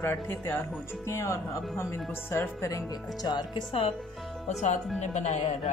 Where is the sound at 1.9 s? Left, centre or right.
Left.